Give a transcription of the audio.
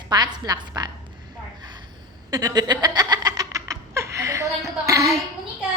Spots, black spot. Dark. Natutunan ko to kay Monica.